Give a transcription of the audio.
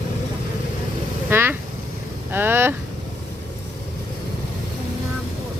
ฮะ เออ มันงามโพด